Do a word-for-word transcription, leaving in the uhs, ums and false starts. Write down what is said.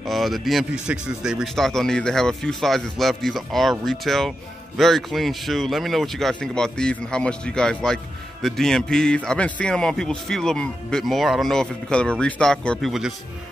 Uh, the D M P sixes, they restocked on these. They have a few sizes left. These are retail. Very clean shoe. Let me know what you guys think about these and how much do you guys like the D M Ps. I've been seeing them on people's feet a little bit more. I don't know if it's because of a restock or people just